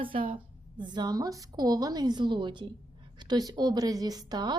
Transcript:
Замаскований злодій. Хтось образі.